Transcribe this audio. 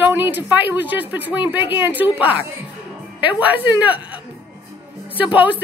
Don't need to fight. It was just between Biggie and Tupac. It wasn't supposed